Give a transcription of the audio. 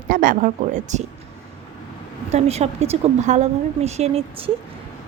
ব্যবহার করেছি। তো আমি সব কিছু খুব ভালোভাবে মিশিয়ে নিচ্ছি।